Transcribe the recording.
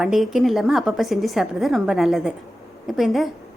பண்டிகைக்குன்னு இல்லாமல் அப்பப்போ செஞ்சு சாப்பிட்றது ரொம்ப நல்லது. இப்போ இந்த